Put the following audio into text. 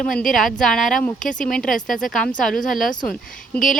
मंदिरात जाणारा मुख्य सिमेंट रस्त्याचं काम चालू झालं असून गेल्या.